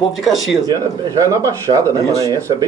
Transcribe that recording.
Povo de Caxias. Já é na Baixada, né, Maranhense? É bem